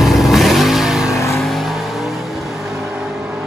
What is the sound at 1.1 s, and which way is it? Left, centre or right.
Vehicle, left.